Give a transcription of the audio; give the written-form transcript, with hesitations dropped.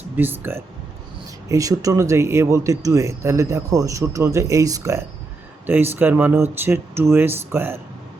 B square. এই সূত্র অনুযায়ী এ বলতে টু এ, তাহলে দেখো সূত্র অনুযায়ী এ স্কোয়ার, তো এ স্কোয়ার মানে হচ্ছে টু এ স্কোয়ার।